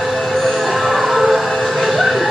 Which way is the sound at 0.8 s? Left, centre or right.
Centre.